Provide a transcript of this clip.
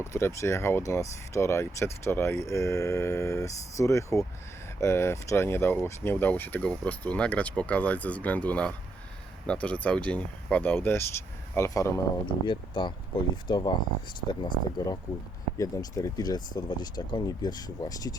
Które przyjechało do nas wczoraj, przedwczoraj z Zurychu. Wczoraj nie udało się tego po prostu nagrać, pokazać ze względu na to, że cały dzień padał deszcz. Alfa Romeo Giulietta poliftowa z 14 roku, 1.4 T-Jet, 120 koni, pierwszy właściciel.